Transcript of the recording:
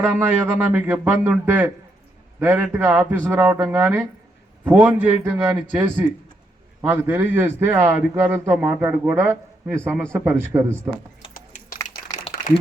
ఎక్కడన్నా ఏదన్నా మీకు ఇబ్బంది ఉంటే డైరెక్ట్గా ఆఫీసుకు రావటం కానీ ఫోన్ చేయటం కానీ చేసి మాకు తెలియజేస్తే ఆ అధికారులతో మాట్లాడి కూడా మీ సమస్య పరిష్కరిస్తాం.